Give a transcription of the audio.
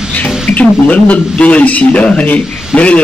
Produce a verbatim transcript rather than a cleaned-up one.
Bütün bunların da dolayısıyla hani nerelere